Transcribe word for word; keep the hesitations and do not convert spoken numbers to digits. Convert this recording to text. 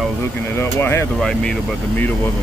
I was hooking it up. Well, I had the right meter, but the meter wasn't.